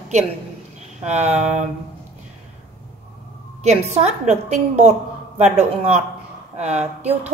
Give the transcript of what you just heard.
Kiểm soát được tinh bột và độ ngọt tiêu thụ.